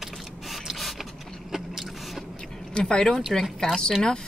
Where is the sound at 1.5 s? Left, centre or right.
Centre.